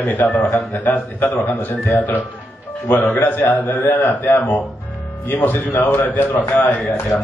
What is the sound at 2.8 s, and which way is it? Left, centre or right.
A man's voice, left.